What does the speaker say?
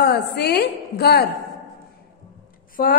से घर। फ।